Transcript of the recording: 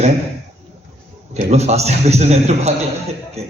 Okay, இவ்வளோ ஃபாஸ்ட்டாக பேசுன்னு எதிர்பார்க்கல. ஓகே.